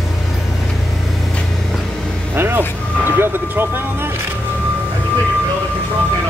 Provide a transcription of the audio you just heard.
I don't know. Did you build the control panel on that? I think we can build a control panel.